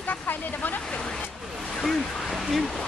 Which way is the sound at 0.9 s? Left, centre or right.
Left.